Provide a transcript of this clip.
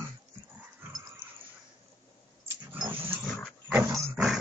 (no speech)